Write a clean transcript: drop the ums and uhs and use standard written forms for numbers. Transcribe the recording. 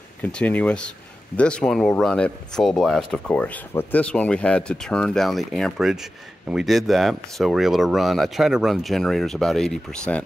Continuous. This one will run it full blast, of course, but this one we had to turn down the amperage, and we did that, so we're able to run. I try to run generators about 80%.